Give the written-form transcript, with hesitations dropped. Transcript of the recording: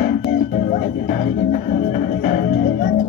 Everybody in the house.